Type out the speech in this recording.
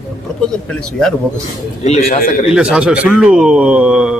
Proposal ಕಳಿಸು, ಯಾರು bogus? ಇಲ್ಲಿ ಶಾಸಕರು. ಇಲ್ಲ, ಸುಳ್ಳು.